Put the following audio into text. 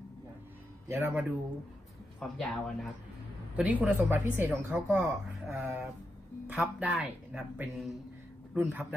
เดี๋ยวเรามาดูความยาวนะครับ ตัวนี้คุณสมบัติพิเศษของเขาก็ พับได้นะครับเป็น รุ่นพับ